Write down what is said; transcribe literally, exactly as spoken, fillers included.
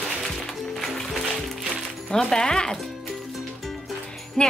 Not bad. Now,